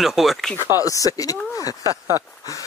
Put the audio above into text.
To work, you can't see. No.